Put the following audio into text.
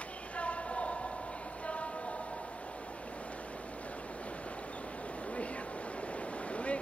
上。